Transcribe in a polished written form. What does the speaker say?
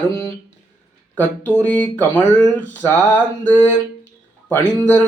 கத்தூரி கமல் சார்ந்து பணிந்தருள்.